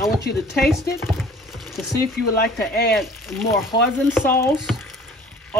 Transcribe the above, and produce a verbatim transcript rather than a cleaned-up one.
I want you to taste it to see if you would like to add more hoisin sauce.